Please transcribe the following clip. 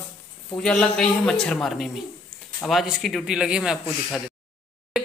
पूजा लग गई है मच्छर मारने में। अब आज इसकी ड्यूटी लगी है, मैं आपको दिखा देता हूँ।